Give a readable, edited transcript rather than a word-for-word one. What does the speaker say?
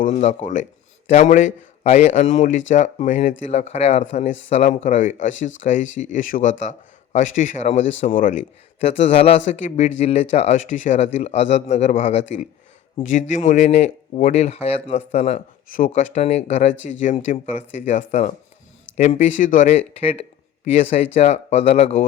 करून दाखवलंय. त्यामुळे आई अनमुलीच्या मेहनतीला खऱ्या अर्थाने सलाम करावे अशीच काहीशी यशोगाथा आष्टी शहरामध्ये समोर आली. त्याचं झालं असं की बीड जिल्ह्याच्या आष्टी शहरातील आझादनगर भागातील जिद्दी मुलीने वडील हयात नसताना स्वकष्टाने घराची जेमतेम परिस्थिती असताना MPSCद्वारे थेट PSIच्या पदाला गवसणी.